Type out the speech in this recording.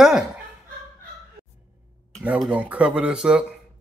Now we're going to cover this up.